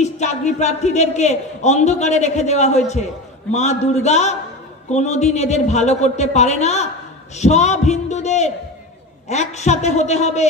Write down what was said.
চাকরি প্রার্থীদেরকে অন্ধকারে রেখে দেওয়া হয়েছে। মা দুর্গা কোনোদিন এদের ভালো করতে পারে না। সব হিন্দুদের একসাথে হতে হবে।